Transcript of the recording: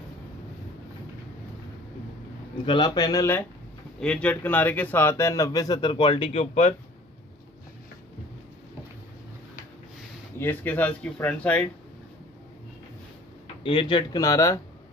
गला पैनल है, air jet किनारे के साथ है, 90-70 क्वालिटी के ऊपर। ये इसके साथ इसकी front side, air jet किनारा।